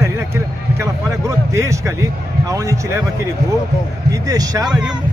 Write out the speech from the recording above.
Ali naquela falha grotesca ali, aonde a gente leva aquele gol e deixaram ali.